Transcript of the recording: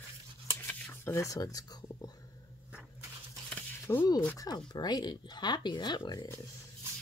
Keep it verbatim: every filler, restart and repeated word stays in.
Oh, this one's cool. Ooh, look how bright and happy that one is.